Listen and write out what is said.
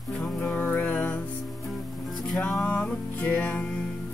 Come to rest, and come again.